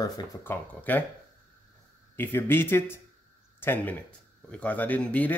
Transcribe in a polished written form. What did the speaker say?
Perfect for conch, okay? If you beat it, 10 minutes. Because I didn't beat it.